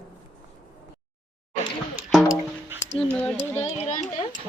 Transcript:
అంటే.